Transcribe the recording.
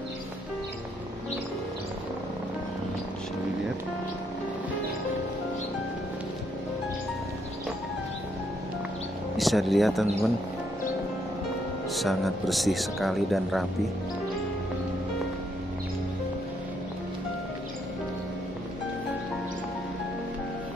Bisa dilihat. Bisa dilihat teman-teman, sangat bersih sekali dan rapi.